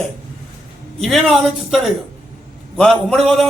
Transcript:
ఇవేమీ ఆలోచిస్తలేదు. ఉమ్మడి గోదావరి.